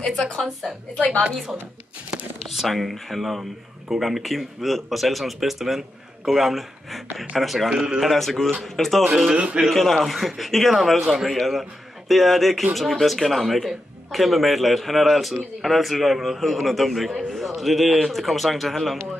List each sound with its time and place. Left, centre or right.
0.0 s a woman's voice: centre
0.9 s a woman's voice: left
2.4 s a man's voice: centre
9.0 s speech: centre
9.7 s a man's voice: centre